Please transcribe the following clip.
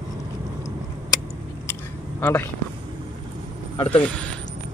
ആണ്ടേ അടുത്ത മീൻ.